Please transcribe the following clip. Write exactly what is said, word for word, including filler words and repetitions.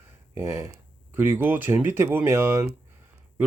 예. 그리고 제일 밑에 보면.